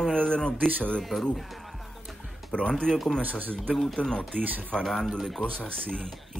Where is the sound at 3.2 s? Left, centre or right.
Right.